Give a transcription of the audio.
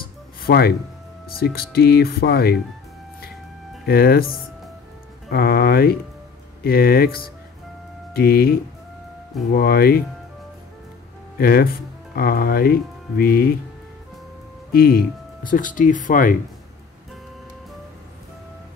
5, 65. S I X T Y F I V E, 65.